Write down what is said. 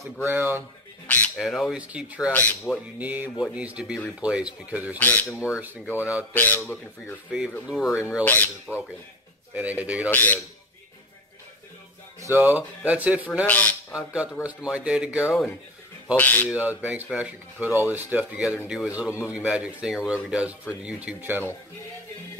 The ground, and always keep track of what you need, what needs to be replaced, because there's nothing worse than going out there looking for your favorite lure and realize it's broken and ain't gonna do you no good. So that's it for now. I've got the rest of my day to go, and hopefully the Bank Smasher can put all this stuff together and do his little movie magic thing or whatever he does for the YouTube channel.